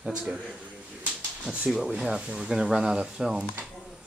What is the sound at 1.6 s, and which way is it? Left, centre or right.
Speech, centre.